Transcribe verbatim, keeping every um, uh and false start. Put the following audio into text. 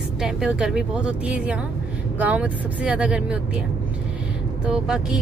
इस टाइम पे तो गर्मी बहुत होती है यहाँ, गांव में तो सबसे ज़्यादा गर्मी होती है। तो बाकी।